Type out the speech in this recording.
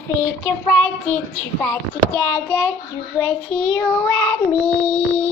Future bright, to fight together, you and me.